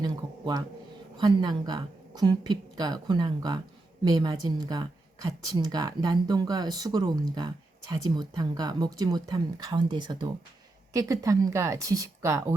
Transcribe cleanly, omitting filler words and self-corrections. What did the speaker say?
것과 환난과 궁핍과 고난과 매맞음과 갇힘과 난동과 수고로움과 자지 못함과 먹지 못함 가운데서도 깨끗함과 지식과.